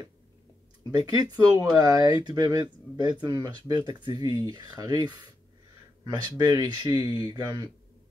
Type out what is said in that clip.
בקיצור, הייתי באמת בעצם במשבר תקציבי חריף, משבר אישי גם.